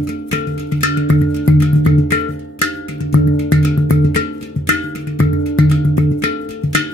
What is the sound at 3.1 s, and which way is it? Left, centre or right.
Music, left.